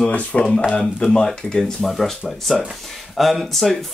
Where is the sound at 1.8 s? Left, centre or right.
Centre.